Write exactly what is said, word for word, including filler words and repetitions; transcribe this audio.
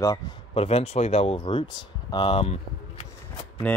But eventually they will root. Um, now.